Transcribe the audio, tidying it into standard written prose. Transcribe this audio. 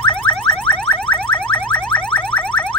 (no speech)